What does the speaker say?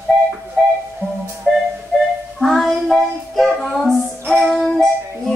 I like Garance and you.